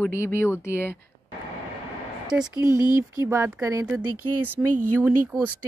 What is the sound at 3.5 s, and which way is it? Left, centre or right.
Speech, right.